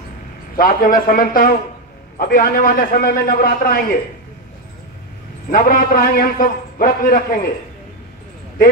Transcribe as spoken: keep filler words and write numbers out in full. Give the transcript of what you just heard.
साथियों, मैं समझता हूं अभी आने वाले समय में नवरात्र आएंगे, नवरात्र आएंगे, हम सब व्रत भी रखेंगे।